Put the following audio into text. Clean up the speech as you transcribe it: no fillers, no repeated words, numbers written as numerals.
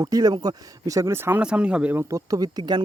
জটিল এবং বিষয়গুলি সামনাসামনি হবে এবং তথ্যভিত্তিক জ্ঞান।